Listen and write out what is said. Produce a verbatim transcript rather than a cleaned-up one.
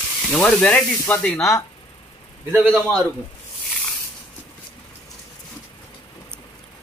இந்த மாதிரி வெரைட்டிஸ் பார்த்தீங்கன்னா விதவிதமாக இருக்கும்.